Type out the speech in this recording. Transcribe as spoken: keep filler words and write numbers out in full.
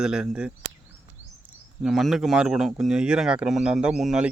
இதுலேருந்து கொஞ்சம் மண்ணுக்கு மாறுபடும். கொஞ்சம் ஈரம் காக்கிற மண்ணாக இருந்தால் மூணு நாளைக்கு.